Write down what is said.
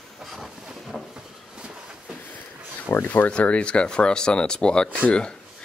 4430, it's got frost on its block too.